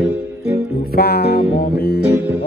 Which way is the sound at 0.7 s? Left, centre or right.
Left.